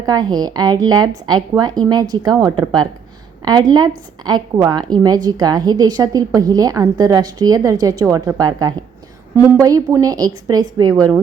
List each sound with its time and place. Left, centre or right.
0.0 s a woman's voice: centre
3.4 s a woman's voice: centre